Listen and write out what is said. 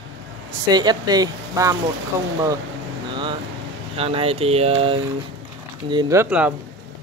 CST 310M. Đó. Hàng này thì nhìn rất là